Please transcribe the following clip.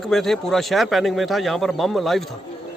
में थे, पूरा शहर पैनिक में था, यहाँ पर बम लाइव था।